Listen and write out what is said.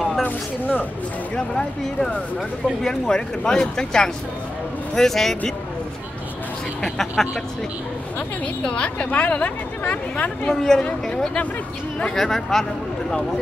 ꞌNặm xin ꞌnớ. Cái ꞌnặm ꞌmá ꞌpi đơ, nó công viên muối nó khửn ꞌmá chắng chắng. Thuê xe buýt. Taxi. Nó xe buýt của má, cái ba là nó cái chứ má, má nó ꞌmá bia đấy, cái kin ꞌnặm ꞌmá kin nó. Cái bán nó kin lẩu.